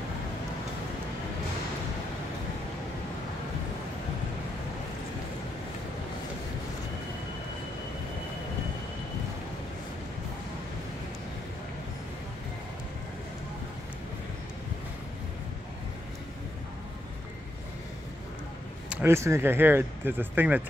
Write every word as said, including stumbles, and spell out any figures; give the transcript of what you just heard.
At least when you get here, there's this thing that